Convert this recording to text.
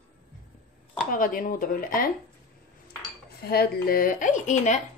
فغادي نوضعوا الآن في هذا اي اناء.